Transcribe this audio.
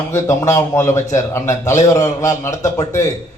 தமிழ்நாடு முதலமைச்சர் அண்ணன் தலைவர் அவர்களால் நடத்தப்பட்டு.